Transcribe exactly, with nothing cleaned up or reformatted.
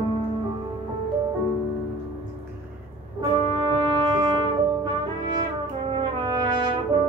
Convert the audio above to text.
(no speech)